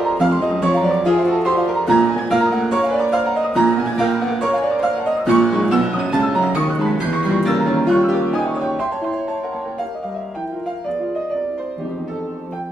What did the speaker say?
(no speech)